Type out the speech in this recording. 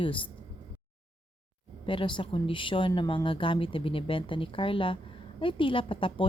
Used. Pero sa kondisyon ng mga gamit na binebenta ni Carla ay tila patapon.